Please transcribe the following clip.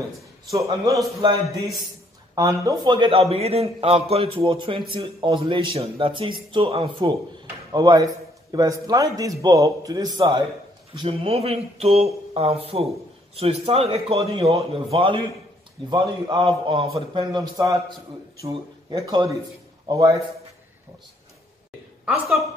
So I'm going to slide this, and don't forget I'll be reading according to 20 oscillation, that is to and fro. Alright, if I slide this bulb to this side, you should move in to and fro. So you start recording your value, the value you have for the pendulum, start to record it. Alright. After